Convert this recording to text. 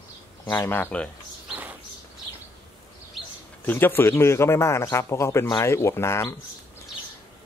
ง่ายมากเลย ถึงจะฝืนมือก็ไม่มากนะครับ เพราะเขาเป็นไม้อวบน้ำ